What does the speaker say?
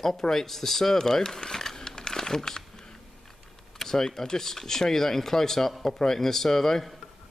Operates the servo. Oops. So I'll just show you that in close up, operating the servo.